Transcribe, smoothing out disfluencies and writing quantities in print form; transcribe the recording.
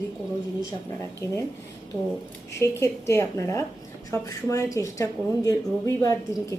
কোনো জিনিস আপনারা কেনেন, তো সেক্ষেত্রে আপনারা সবসময় চেষ্টা করুন যে রবিবার দিনকে।